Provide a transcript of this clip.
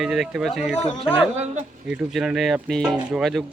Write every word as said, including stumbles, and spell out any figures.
এই যে দেখতে পাচ্ছেন ইউটিউব চ্যানেল, ইউটিউব চ্যানেলে আপনি যোগাযোগ।